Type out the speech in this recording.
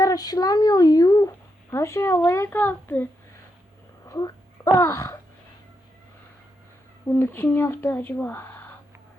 Açılamıyor. Yuh. Her şey havaya kalktı. Ah. Bunu kim yaptı acaba?